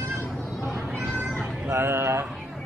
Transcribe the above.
Và.